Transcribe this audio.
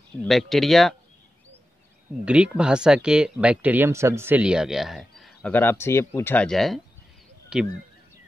Bacteria Greek भाषा के bacterium शब्द से लिया गया है। अगर आपसे ये पूछा जाए कि